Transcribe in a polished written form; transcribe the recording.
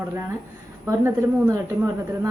മോഡലാണ്. ഒരെണ്ണത്തിൽ 3 കട്ടിയും ഒരെണ്ണത്തിൽ